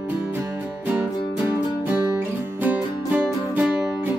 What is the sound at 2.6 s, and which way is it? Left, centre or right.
Music, right.